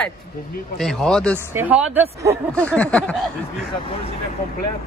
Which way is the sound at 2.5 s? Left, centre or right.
Centre.